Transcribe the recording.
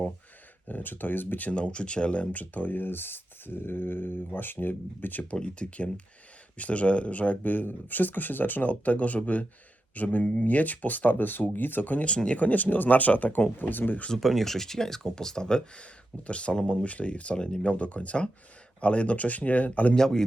czy to jest bycie nauczycielem, czy to jest właśnie bycie politykiem. Myślę, że jakby wszystko się zaczyna od tego, żeby mieć postawę sługi, co niekoniecznie oznacza taką, powiedzmy, zupełnie chrześcijańską postawę, bo też Salomon, myślę, jej wcale nie miał do końca, ale jednocześnie, ale miał jej.